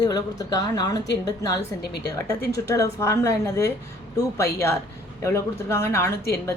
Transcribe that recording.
எவ்வளோ கொடுத்துருக்காங்க? 484 சென்டிமீட்டர். வட்டத்தின் சுற்றளவு ஃபார்முலா என்னது? 2 pi r. எவ்வளோ கொடுத்துருக்காங்க? 480.